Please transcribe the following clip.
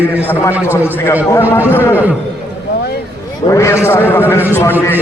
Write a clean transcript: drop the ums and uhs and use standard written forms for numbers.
సన్మానించవలసిందిగా YSR Congress party.